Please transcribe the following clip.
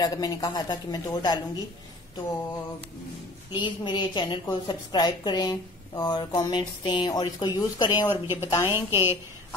अगर मैंने कहा था कि मैं 2 डालूंगी। तो प्लीज़ मेरे चैनल को सब्सक्राइब करें और कमेंट्स दें और इसको यूज़ करें और मुझे बताएं कि।